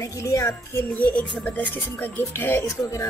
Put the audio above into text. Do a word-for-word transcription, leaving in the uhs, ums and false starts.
के लिए आपके लिए एक ज़बरदस्त किस्म का गिफ्ट है। इसको अगर।